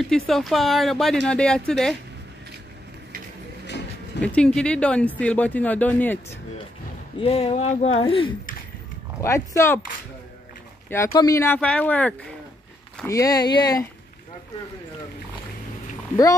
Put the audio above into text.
Pretty so far, nobody not there today. I think it is done still, but it's not done yet. Yeah, what go on? What's up? Yeah, come in after I work. Yeah. Brown.